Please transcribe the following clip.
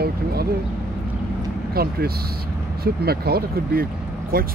To other countries, Supermercado could be quite